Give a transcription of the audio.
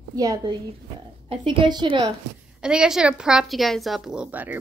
Yeah, I think I should have propped you guys up a little better.